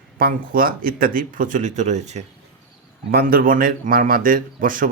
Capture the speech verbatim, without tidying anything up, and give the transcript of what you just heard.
পাংখুয়া ইত্যাদি প্রচলিত রয়েছে। বান্দরবনের মারমাদের বসবাস।